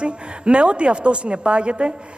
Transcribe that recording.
με ό,τι αυτό συνεπάγεται.